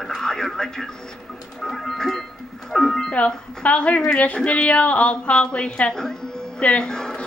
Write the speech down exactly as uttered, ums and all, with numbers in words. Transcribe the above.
And higher ledges. So, probably for this video, I'll probably just finish.